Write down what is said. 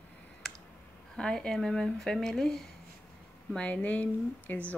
Hi MMM family, my name is.